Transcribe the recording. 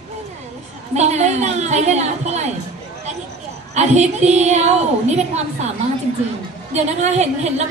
ไม่นานค่ะ ไม่นานใช้เวลาเท่าไหร่ อาทิตย์เดียว อาทิตย์เดียว นี่เป็นความสามารถจริง เดี๋ยวนะคะเห็น